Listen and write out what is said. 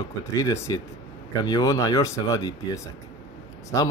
Oko 30 kamiona još se vadi pijesak. Samo.